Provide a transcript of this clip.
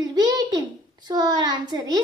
Will be 18. So our answer is